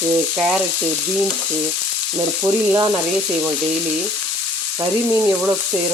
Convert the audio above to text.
Carrot, beans, இந்த மாதிரி பொரியல்லாம் நிறைய செய்வோம் டெய்லி. கறி மீன் எவ்வளோ செய்கிறோம்.